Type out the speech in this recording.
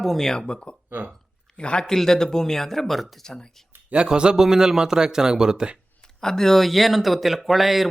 ಭೂಮಿ ಆಗಬೇಕು. ಈಗ ಹಾಕಿಲ್ದದ್ದು ಭೂಮಿ ಆದರೆ ಬರುತ್ತೆ ಚೆನ್ನಾಗಿ. ಯಾಕೆ ಹೊಸ ಭೂಮಿನಲ್ಲಿ ಮಾತ್ರ ಯಾಕೆ ಚೆನ್ನಾಗಿ ಬರುತ್ತೆ? ಅದು ಏನಂತ ಗೊತ್ತಿಲ್ಲ, ಕೊಳೆ.